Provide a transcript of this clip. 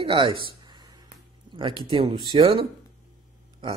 Legais. Aqui tem o Luciano, a